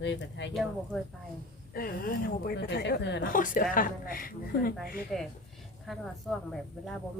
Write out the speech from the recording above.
เคยไปไทยอยู่ ยังบ่เคยไป เออยังบ่ไปไทย จักเทื่อเนาะ โอ้เสือ จ้านั่นแหละบ่เคยไปมีแต่คาดว่าช่วงแบบเวลาบ่